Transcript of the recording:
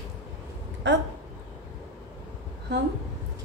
अब हम।